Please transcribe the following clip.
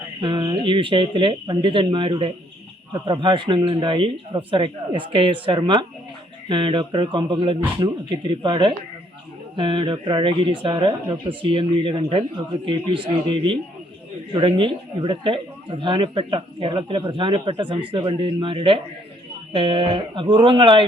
ഈ വിഷയത്തിലെ പണ്ഡിതന്മാരുടെ പ്രഭാഷണങ്ങളുണ്ടായി. Professor SKS Sharma, doctor Kombankulam Vishnu Akkithirippad, doctor Azhagiri sir, doctor CM Neelakantan, doctor KP Sridevi തുടങ്ങി ഇവിടുത്തെ പ്രധാനപ്പെട്ട, കേരളത്തിലെ പ്രധാനപ്പെട്ട സംസ്കൃത പണ്ഡിതന്മാരുടെ അപൂർവങ്ങളായി.